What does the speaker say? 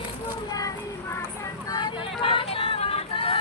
गुलाबी.